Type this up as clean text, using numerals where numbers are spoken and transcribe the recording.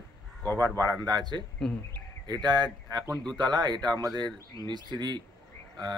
Cover বারান্দা আছে। এটা এখন দুতলা। এটা আমাদের মিস্ত্রি।